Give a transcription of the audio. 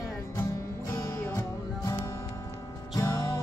We all know Joe.